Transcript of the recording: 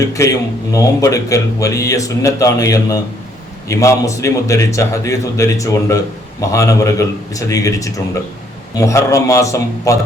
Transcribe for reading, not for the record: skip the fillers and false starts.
യും നോമ്പെടുക്കൽ വലിയ സുന്നത്താണ് എന്ന് ഇമാം മുസ്ലിം ഉദ്ധരിച്ച ഹദീസ് ഉദ്ധരിച്ചുകൊണ്ട് മഹാനവറുകൾ വിശദീകരിച്ചിട്ടുണ്ട്. മുഹറം മാസം